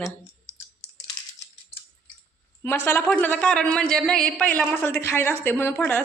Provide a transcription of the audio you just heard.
मसाला फोडण्याचं कारण म्हणजे मॅगी पहिला मसाला ते खायचा असते म्हणून फोडायचा.